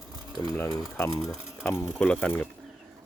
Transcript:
กำลังทำเนอะทำคนละคันกับ